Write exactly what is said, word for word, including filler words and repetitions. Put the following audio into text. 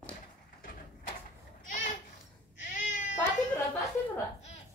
فاتی برا، فاتی برا.